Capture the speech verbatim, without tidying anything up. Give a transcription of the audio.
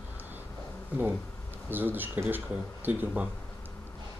Ну, Звездочка, Решка, Триггербанк.